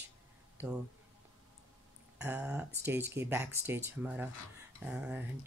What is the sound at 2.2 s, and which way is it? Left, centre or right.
Speech, centre.